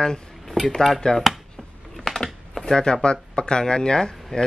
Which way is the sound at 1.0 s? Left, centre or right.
Left.